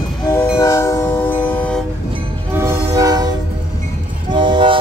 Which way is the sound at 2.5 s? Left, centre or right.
Centre.